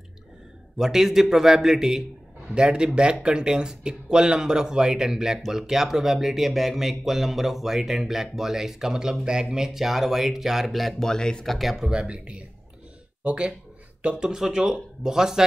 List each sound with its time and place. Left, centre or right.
0.7 s speech: centre
11.0 s speech: centre
11.4 s speech: centre
11.8 s speech: centre